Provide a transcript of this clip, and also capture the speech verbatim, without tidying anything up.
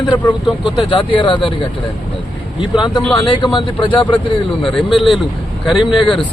కేంద్ర ప్రభుత్వం కొత్త జాతీయ రహదారి కట్టడానికి ఉన్నది. ఈ ప్రాంతంలో అనేక మంది ప్రజాప్రతినిధులు ఉన్నారు, ఎమ్మెల్యేలు, కరీంనగర్.